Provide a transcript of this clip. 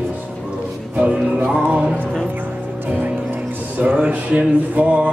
Alone, searching for.